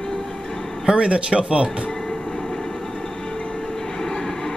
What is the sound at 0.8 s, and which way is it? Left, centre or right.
Speech, right.